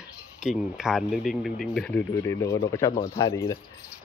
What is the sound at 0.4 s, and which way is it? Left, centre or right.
Speech, centre.